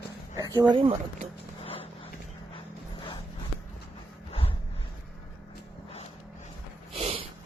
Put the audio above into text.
একেবারেই মারাত্মক।